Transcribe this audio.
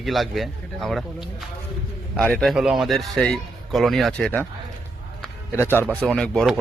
কি লাগবে আমরা। আর এটাই হলো আমাদের সেই কলোনি আছে। এটা এটা চারপাশে অনেক বড়।